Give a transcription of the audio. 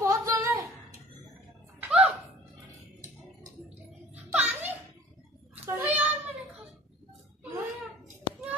बहुत जल रहा है। पानी। यार मैंने खा।